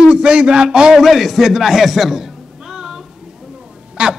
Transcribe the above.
Things that I already said that I had settled. I